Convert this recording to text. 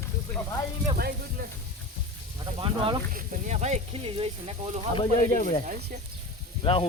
ભાઈ, મેં ભાઈ દૂધ નથી. ભાઈ ખીલી જોઈ છે, નકર ઓલું આ બાજુ આવી જાવ બધા. રાહુલ.